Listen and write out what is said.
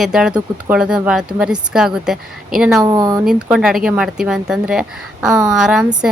ಎದ್ದೇಳೋದು, ಕುತ್ಕೊಳ್ಳೋದು ಭಾಳ ತುಂಬ ರಿಸ್ಕ್ ಆಗುತ್ತೆ. ಇನ್ನು ನಾವು ನಿಂತ್ಕೊಂಡು ಅಡುಗೆ ಮಾಡ್ತೀವಿ ಅಂತಂದರೆ ಆರಾಮ್ಸೆ.